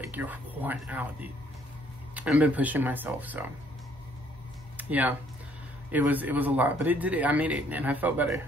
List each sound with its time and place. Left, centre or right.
0.1 s a man's voice: centre
4.7 s a sound: centre
5.9 s a man's voice: centre